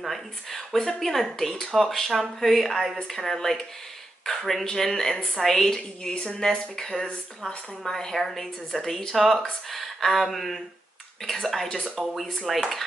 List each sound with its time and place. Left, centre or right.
0.0 s speech: centre
6.0 s speech: left
7.9 s speech: centre
12.5 s speech: centre